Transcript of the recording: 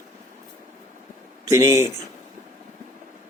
তিনি।